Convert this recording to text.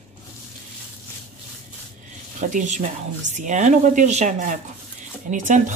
غادي نجمعهم مزيان وغادي نرجع معاكم. يعني.